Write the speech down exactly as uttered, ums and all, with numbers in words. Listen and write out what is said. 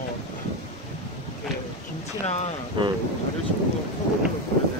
이렇게 김치랑 응. 발효식품 소금으로 보면은.